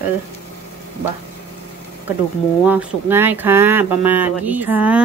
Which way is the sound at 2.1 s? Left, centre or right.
Centre.